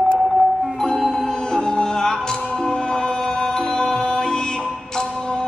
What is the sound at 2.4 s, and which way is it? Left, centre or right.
Music, left.